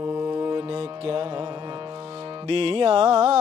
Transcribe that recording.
ने क्या दिया।